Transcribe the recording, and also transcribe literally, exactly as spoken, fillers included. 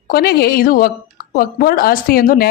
ಕೊನೆಗೆ ಇದು ವಕ್ ವಕ್ಫ್ ಬೋರ್ಡ್ ಆಸ್ತಿ ಎಂದು.